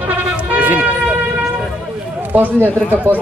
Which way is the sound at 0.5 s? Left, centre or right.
Right.